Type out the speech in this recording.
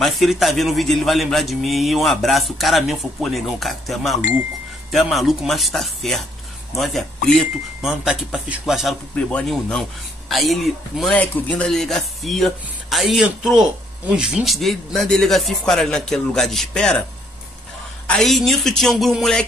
Mas se ele tá vendo o vídeo, ele vai lembrar de mim. E um abraço. O cara mesmo falou, pô, negão, cara, tu é maluco. Tu é maluco, mas tá certo. Nós é preto, nós não tá aqui pra ser esculachado por playboy nenhum, não. Aí ele, moleque, eu dentro da delegacia. Aí entrou uns 20 dele na delegacia e ficaram ali naquele lugar de espera. Aí nisso tinha alguns moleques.